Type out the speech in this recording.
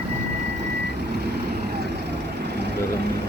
Ang.